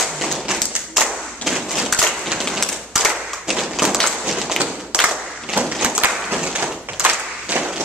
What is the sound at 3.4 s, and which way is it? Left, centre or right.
Tap, centre.